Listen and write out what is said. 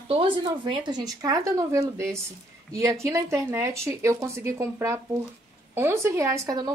R$14,90, gente, cada novelo desse. E aqui na internet eu consegui comprar por R$ 11 cada novelo.